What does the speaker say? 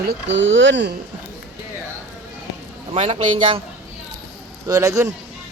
เหลือเกิน ทำไมนักเลงยัง เกิดอะไรขึ้น?